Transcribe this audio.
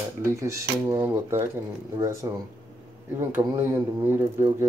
Li Ka-shing, Bồ Tát, and the rest of them. Even Cẩm Ly and Demeter, Bill Gates.